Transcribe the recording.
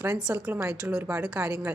Front സർക്കിളുമായിട്ടുള്ള ഒരുപാട് കാര്യങ്ങൾ.